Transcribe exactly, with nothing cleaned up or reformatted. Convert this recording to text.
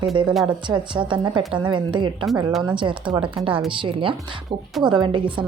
ഇതേപോലെ അടച്ച് വെച്ചാൽ തന്നെ പെട്ടെന്ന് വെന്ത് കിട്ടും. വെള്ളമൊന്നും ചേർത്ത് കൊടുക്കേണ്ട ആവശ്യമില്ല. ഉപ്പ് കുറവുണ്ടെങ്കിൽ ഈ സമയത്ത്.